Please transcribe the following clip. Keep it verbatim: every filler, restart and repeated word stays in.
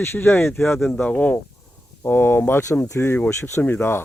시장이 돼야 된다고 어, 말씀드리고 싶습니다.